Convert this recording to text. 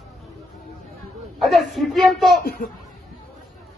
আচ্ছা, সিপিএম তো।